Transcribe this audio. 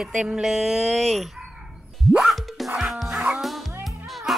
เต็มเลย อ๋อ